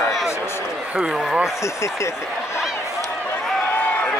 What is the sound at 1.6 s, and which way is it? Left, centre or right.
Speech, left.